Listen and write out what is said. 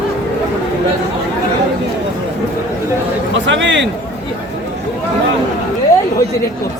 অসামিন এই হয়েছে রেট।